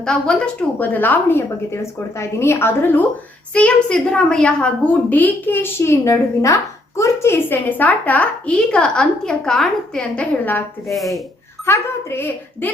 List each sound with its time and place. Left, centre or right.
0.0 s a woman's voice: centre; by 3.0 s left
3.8 s a woman's voice: centre
11.6 s a woman's voice: left